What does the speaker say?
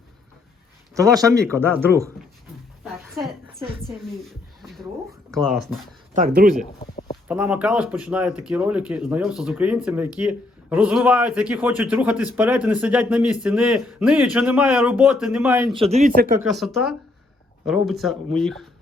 То ваш amigo, да, друг? Так, це мій друг. Класно. Так, друзі, Панама Калуш починає такі ролики знайомства з українцями, які розвиваються, які хочуть рухатись вперед і не сидять на місці. Не ниють, що немає роботи, немає нічого. Дивіться, яка красота робиться в моїх.